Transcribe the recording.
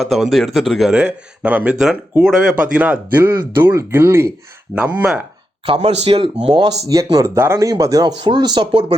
வந்து எடுத்துட்டு இருக்காரு நம்ம மித்ரன். கூடவே பார்த்தீங்கன்னா தில் தூள் கில்லி நம்ம கமர்ஷியல் மாஸ் இயக்குனர் தரணியும் பார்த்தீங்கன்னா ஃபுல் சப்போர்ட்.